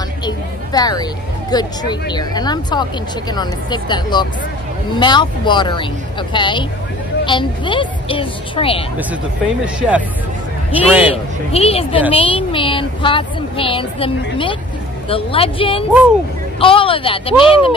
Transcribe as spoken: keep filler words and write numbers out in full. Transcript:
A very good treat here, and I'm talking chicken on a stick that looks mouth-watering, okay? And this is Tran. This is the famous chef, He, Tran. He is the Yes. main man, pots and pans, the myth, the legend, Woo! All of that. The Woo! man, the